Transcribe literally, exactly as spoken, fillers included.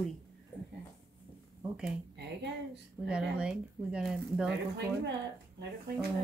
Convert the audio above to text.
Okay. Okay. There he goes. We got a Okay. leg. We got an umbilical Let her clean cord. him up. Let her clean him up.